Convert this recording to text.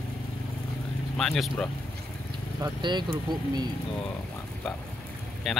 Maknyus, bro. Sate kerupuk mie. Oh, mantap. Enak.